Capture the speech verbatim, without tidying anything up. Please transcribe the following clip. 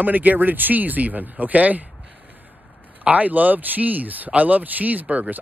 I'm gonna get rid of cheese even, okay? I love cheese. I love cheeseburgers.